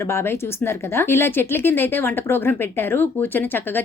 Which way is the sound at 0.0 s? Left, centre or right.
Left.